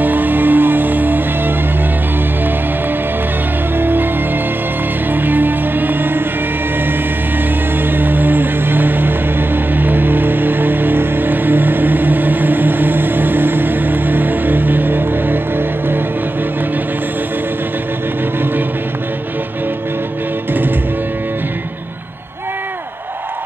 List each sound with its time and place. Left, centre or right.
0.0 s music: right
3.7 s music: right
5.1 s music: right
7.8 s music: right